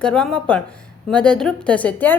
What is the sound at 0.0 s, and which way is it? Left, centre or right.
A woman's voice, centre.